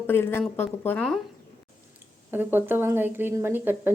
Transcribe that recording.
பொரியல் தாங்க பார்க்க போகிறோம். அது கொத்தவரங்காய் க்ளீன் பண்ணி கட் பண்ணி.